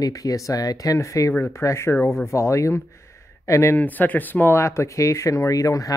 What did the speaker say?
psi. I tend to favor the pressure over volume. And in such a small application where you don't